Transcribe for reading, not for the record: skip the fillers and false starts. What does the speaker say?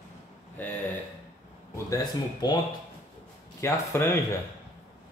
O décimo ponto, que é a franja.